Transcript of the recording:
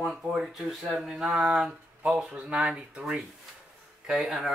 142.79, pulse was 93. Okay, and her